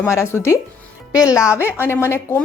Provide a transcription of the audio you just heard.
તમારા સુધી પહેલાં આવે અને મને.